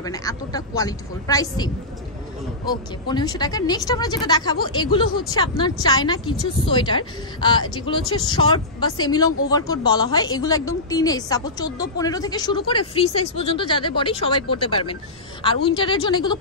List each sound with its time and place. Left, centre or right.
0.0 s speech: centre